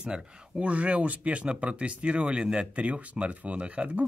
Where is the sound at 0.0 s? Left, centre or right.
Right.